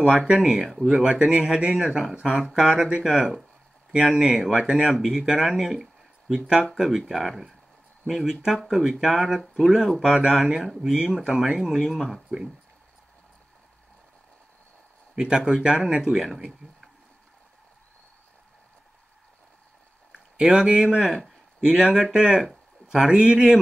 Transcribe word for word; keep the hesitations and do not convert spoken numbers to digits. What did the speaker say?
වචනය වචනේ හැදෙන සංස්කාර දෙක කියන්නේ වචනයක් බිහි කරන්නේ විතක්ක විචාර. මේ විතක්ක විචාර තුල උපාදානය වීම තමයි මුලින්ම හක් වෙන්නේ. විතක්ක විචාර නැතුව යනවා ඒක. ඒ වගේම ඊළඟට ශරීරයේ.